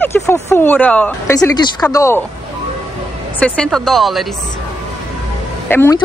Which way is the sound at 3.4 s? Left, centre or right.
Centre.